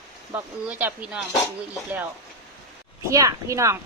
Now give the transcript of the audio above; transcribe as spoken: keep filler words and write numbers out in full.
บักอื้อจ้ะพี่น้องบักอื้ออีกแล้ว เพี้ยพี่น้อง